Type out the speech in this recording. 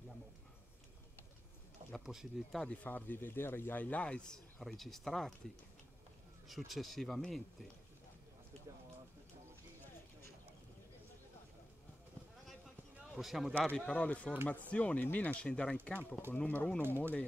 Abbiamo la possibilità di farvi vedere gli highlights registrati successivamente. Possiamo darvi però le formazioni. Il Milan scenderà in campo con il numero 1 Molero.